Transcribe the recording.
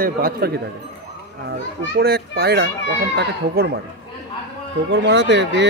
বাজ পাখি থাকে, আর উপরে এক পায়রা তখন তাকে ঠোকর মারে। ঠোকর মারাতে দিয়ে।